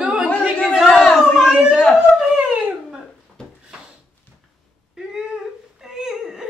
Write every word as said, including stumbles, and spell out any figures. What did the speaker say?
Go and kick his ass. I love him.